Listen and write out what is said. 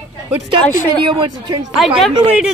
Let's stop the video once it turns to 5 minutes.